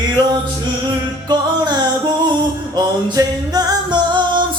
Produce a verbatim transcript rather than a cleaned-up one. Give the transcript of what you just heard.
이뤄줄 거라고. 언젠가 넌.